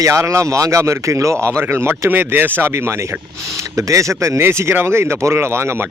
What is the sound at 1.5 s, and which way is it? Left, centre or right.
Speech, right.